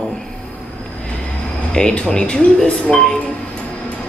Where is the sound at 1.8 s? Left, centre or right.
Centre.